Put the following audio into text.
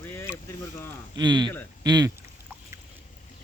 எப்படி தெரியுமா இருக்கும்? ம் ம்.